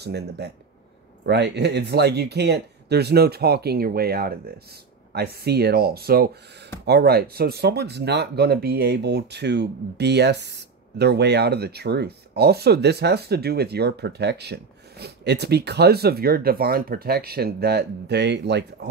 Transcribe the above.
In the bed, right? It's like you can't, there's no talking your way out of this. I see it all. So, all right. So someone's not going to be able to BS their way out of the truth. Also, this has to do with your protection. It's because of your divine protection that they, like,